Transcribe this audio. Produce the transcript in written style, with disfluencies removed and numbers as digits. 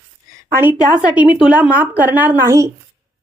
आणि त्यासाठी मी तुला माफ करणार नाही.